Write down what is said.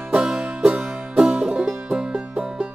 (no speech)